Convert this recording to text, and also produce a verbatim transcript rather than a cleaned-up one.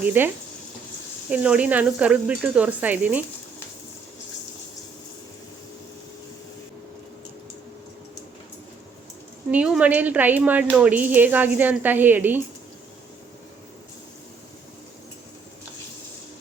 ಇದೆ. ಇಲ್ಲಿ ನೋಡಿ, ನಾನು ಕರಿದ್ಬಿಟ್ಟು ತೋರಿಸ್ತಾ ಇದ್ದೀನಿ. ನೀವು ಮನೆಯಲ್ಲಿ ಟ್ರೈ ಮಾಡಿ ನೋಡಿ ಹೇಗಾಗಿದೆ ಅಂತ ಹೇಳಿ.